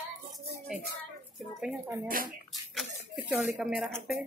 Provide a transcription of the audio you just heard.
Pokoknya kamera, kecuali kamera HP.